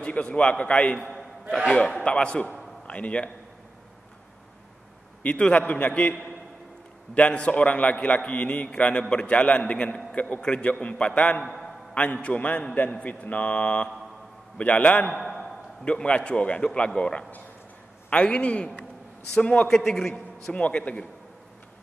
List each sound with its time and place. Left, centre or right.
0.0 s a man's voice: left
5.2 s a man's voice: left
7.2 s a man's voice: left
15.1 s a sound: centre
15.4 s a man's voice: centre
19.7 s a man's voice: centre
20.5 s a man's voice: left